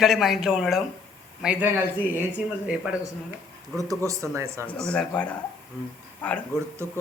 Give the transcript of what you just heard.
ఇక్కడే మా ఇంట్లో ఉండడం, మా ఇద్దరం కలిసి ఏం సినిమా ఏ పాటకు వస్తున్నారు? గుర్తుకొస్తున్నాయి సాంగ్స్. ఒకసారి పాడు. గుర్తుకు.